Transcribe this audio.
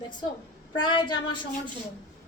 দেখছো, প্রায় জামা সমান সমান।